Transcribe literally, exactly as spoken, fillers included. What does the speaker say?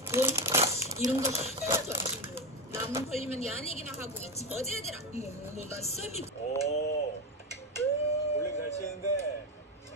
돈 이런 거 하나도 안 챙겨. 남 걸리면 야내기나 하고 이 저제들아. 뭐, 뭐, 난 쌤이 오, 볼링 잘 치는데.